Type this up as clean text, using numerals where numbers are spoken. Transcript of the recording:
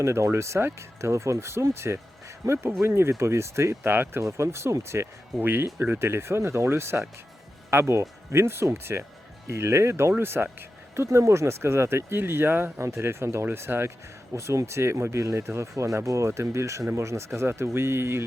Est dans le sac, телефон в сумці. Ми повинні відповісти: так, телефон в сумці. Oui, le téléphone est dans le sac. Або він в сумці. Il est dans le sac. Тут не можна сказати il y a un téléphone dans le sac, у сумці мобільний телефон, або тим більше не можна сказати oui, il